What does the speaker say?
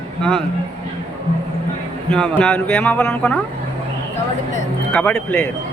నువ్వేం అవ్వాలనుకున్నావు? కబడ్డీ ప్లేయర్.